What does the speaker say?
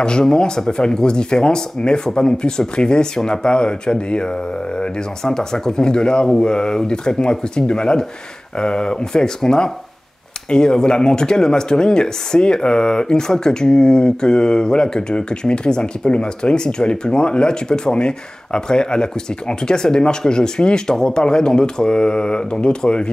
Largement, ça peut faire une grosse différence, mais faut pas non plus se priver si on n'a pas, tu as des enceintes à 50 000 $ ou des traitements acoustiques de malades. On fait avec ce qu'on a. Et voilà. Mais en tout cas, le mastering, c'est une fois que tu maîtrises un petit peu le mastering, si tu veux aller plus loin, là, tu peux te former après à l'acoustique. En tout cas, c'est la démarche que je suis. Je t'en reparlerai dans d'autres